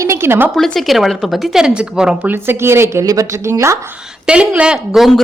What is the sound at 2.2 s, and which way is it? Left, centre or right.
Speech, right.